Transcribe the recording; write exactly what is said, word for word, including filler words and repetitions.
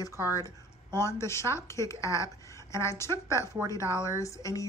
Gift card on the Shopkick app, and I took that forty dollars and